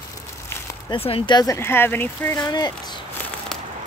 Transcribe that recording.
This one doesn't have any fruit on it.